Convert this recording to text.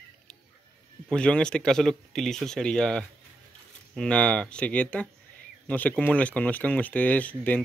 Pues yo en este caso lo que utilizo sería una cegueta. No sé cómo las conozcan ustedes.